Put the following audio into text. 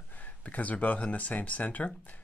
because they're both in the same center.